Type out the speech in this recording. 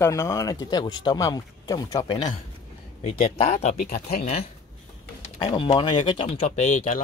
Tau no no ces tej kuv tsis tau maj coj mus tso pem na, vim tias tab tom pib khav theej na. Qaib mos mos no yog koj coj mus tso pem cov.